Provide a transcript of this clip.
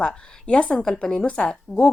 या संकल्पनेनुसार गो.